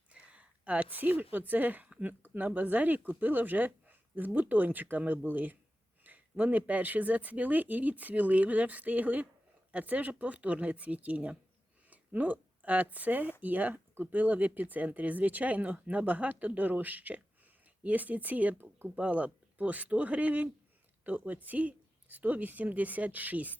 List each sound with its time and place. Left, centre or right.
0.1 s a woman's voice: right
18.5 s speech: right
18.9 s speech: right